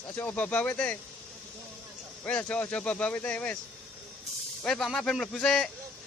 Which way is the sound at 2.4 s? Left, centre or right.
Left.